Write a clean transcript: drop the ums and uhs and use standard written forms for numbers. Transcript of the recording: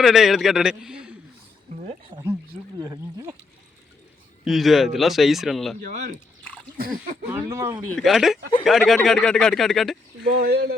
டேய், எடுத்து காட்டுடே. இதெல்லாம் சைஸ் நல்லா. காட்டு காட்டு காட்டு காட்டு காட்டு காட்டு காட்டு காட்டு.